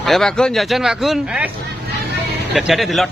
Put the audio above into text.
Ya Pak Gun, jajan Pak Gun. Jajane delok.